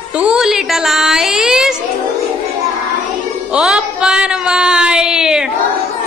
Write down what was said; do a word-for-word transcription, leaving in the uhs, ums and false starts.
Two little eyes open wide.